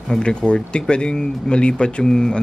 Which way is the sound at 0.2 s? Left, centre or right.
Left.